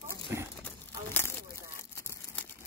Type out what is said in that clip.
Ale nie.